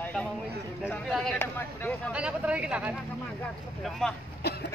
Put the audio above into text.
Kan aku terakhir kan. Lemah.